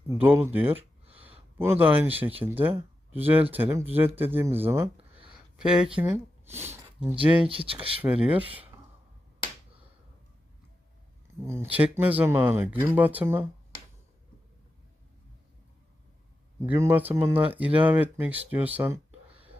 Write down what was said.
Dolu diyor. Bunu da aynı şekilde düzeltelim. Düzelt dediğimiz zaman P2'nin C2 çıkış veriyor. Çekme zamanı gün batımı. Gün batımına ilave etmek istiyorsan.